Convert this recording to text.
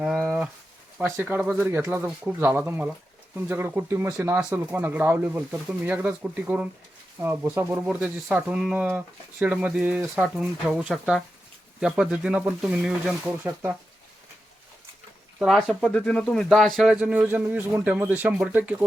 500 कडबा जर घेतला तर खूप झाला तुम्हाला. तुमच्याकडे कुट्टी मशीन असेल कोणाकडे अवेलेबल, तर तुम्ही एकदाच कुट्टी करून भुसाबरोबर त्याची साठवून शेडमध्ये साठवून ठेवू शकता. त्या पद्धतीनं पण तुम्ही नियोजन करू शकता. तर अशा पद्धतीनं तुम्ही 10 शेळ्याचं नियोजन 20 गुंठ्यामध्ये 100% करू.